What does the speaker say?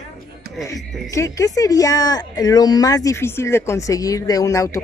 ¿Qué sería lo más difícil de conseguir de un auto?